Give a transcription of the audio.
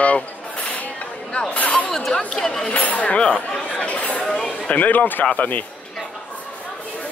Nou, allemaal een drankje en eten. Ja. In Nederland gaat dat niet.